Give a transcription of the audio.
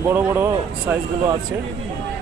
বড় বড় সাইজগুলো আছে।